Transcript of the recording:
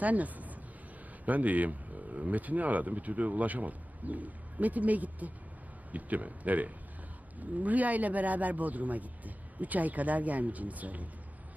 Sen nasılsın? Ben de iyiyim. Metin'i aradım, bir türlü ulaşamadım. Metin Bey gitti. Gitti mi? Nereye? Rüya ile beraber Bodrum'a gitti. 3 ay kadar gelmeyeceğini söyledi.